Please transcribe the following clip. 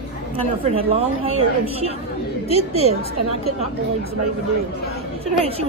I know a friend had long hair, and she did this, and I could not believe somebody would do this. She took her hand, she